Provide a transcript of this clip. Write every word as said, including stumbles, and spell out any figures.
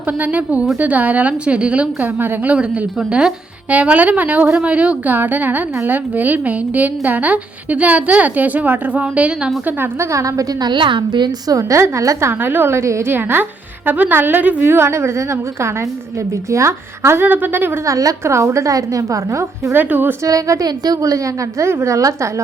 ഒപ്പം തന്നെ പൂവിട്ട് ധാരാളം ചെടികളും ക- മരങ്ങളും ഇവിടെ നിൽപ്പുണ്ട്. ഏ, വളരെ മനോഹരമായൊരു ഗാർഡനാണ്. നല്ല വെൽ മെയിൻറ്റെയിൻഡ് ആണ്. ഇതിനകത്ത് അത്യാവശ്യം വാട്ടർ ഫൗണ്ടെയിൻ നമുക്ക് നടന്ന് കാണാൻ പറ്റിയ നല്ല ആംബിയൻസും ഉണ്ട്. നല്ല തണലും ഉള്ളൊരു ഏരിയ ആണ്. അപ്പോൾ നല്ലൊരു വ്യൂ ആണ് ഇവിടെ നിന്ന് നമുക്ക് കാണാൻ ലഭിക്കുക. അതിനോടൊപ്പം തന്നെ ഇവിടെ നല്ല ക്രൗഡഡ് ആയിരുന്നു ഞാൻ പറഞ്ഞു. ഇവിടെ ടൂറിസ്റ്റുകളെക്കാട്ടി ഏറ്റവും കൂടുതൽ ഞാൻ കണ്ടത് ഇവിടെയുള്ള.